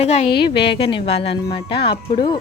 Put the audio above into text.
వేగనివ్వాలన్నమాట. అప్పుడు